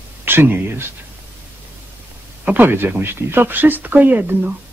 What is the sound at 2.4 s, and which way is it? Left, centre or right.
A man's voice, right.